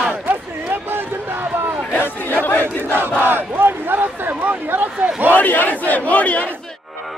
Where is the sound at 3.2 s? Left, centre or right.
Right.